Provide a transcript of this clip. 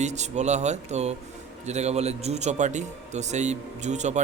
Beach বলা হয়, তো যেটাকে বলে জুহু চৌপাটি। তো সেই জুহু চৌপাটি।